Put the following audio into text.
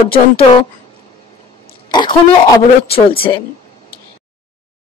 পর্যন্ত এখনও অবরোধ চলছে।